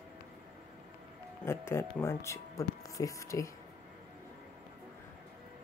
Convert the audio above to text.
Not that much, but 50.